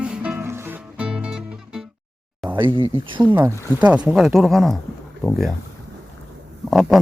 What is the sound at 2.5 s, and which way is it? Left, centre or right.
Speech, centre.